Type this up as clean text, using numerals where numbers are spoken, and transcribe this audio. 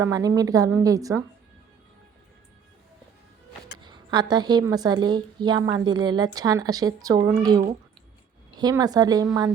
प्रमाणे मीठ घालून घ्यायचं. आता हे मसाले या मांदेलीला छान असे चोळून घेऊ. हे मसाले.